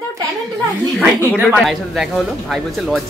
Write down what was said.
ভাইয়ের সাথে দেখা হলো, ভাই বলছে লজ্জা।